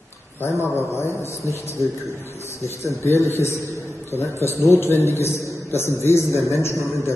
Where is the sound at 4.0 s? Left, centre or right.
Left.